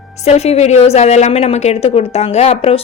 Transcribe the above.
Selfie videos அதெல்லாமே நமக்கு எடுத்து கொடுத்தாங்க. அப்புறம்.